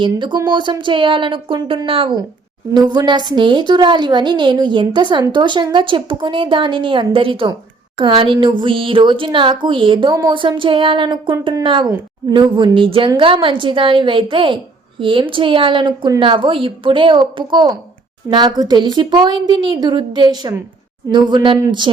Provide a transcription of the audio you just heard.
ఎందుకు మోసం చేయాలనుకుంటున్నావు? నువ్వు నా స్నేహితురాలివని నేను ఎంత సంతోషంగా చెప్పుకునేదానిని అందరితో. కానీ నువ్వు ఈరోజు నాకు ఏదో మోసం చేయాలనుకుంటున్నావు. నువ్వు నిజంగా మంచిదానివైతే ఏం చేయాలనుకున్నావో ఇప్పుడే ఒప్పుకో. నాకు తెలిసిపోయింది నీ దురుద్దేశం. నువ్వు నన్ను.